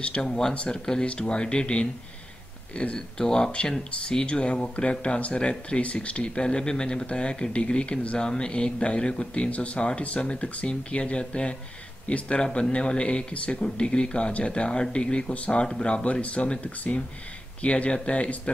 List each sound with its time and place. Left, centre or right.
0.0 s speech: left
0.3 s speech: centre